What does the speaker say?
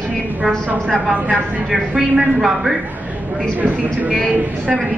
In Brussels, outbound passenger Freeman Robert, please proceed to gate 70.